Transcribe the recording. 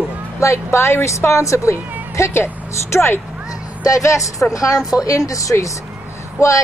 Like buy responsibly, picket, strike, divest from harmful industries. Why,